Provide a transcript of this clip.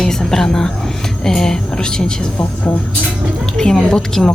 Zebrana, rozcięcie z boku. Ja mam botki.